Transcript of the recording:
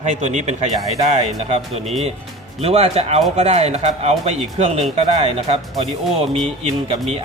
ให้ตัวนี้เป็นขยายได้นะครับ ตัวนี้หรือว่าจะเอาก็ได้นะครับ เอาไปอีกเครื่องหนึ่งก็ได้นะครับ Audio มี in กับมี